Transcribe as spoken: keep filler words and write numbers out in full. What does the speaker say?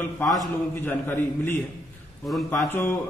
पांच लोगों की जानकारी मिली है और उन पांचों।